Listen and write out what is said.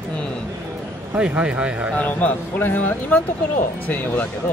うん。はいはいはいはい。まあ、ここら辺は今のところ専用だけど。